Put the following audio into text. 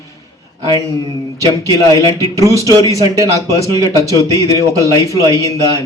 And చమ్కీలా ఇలాంటి true stories అంటే నాకు పర్సనల్గా టచ్ అవుతాయి. ఇది ఒక లైఫ్లో అయ్యిందా అని.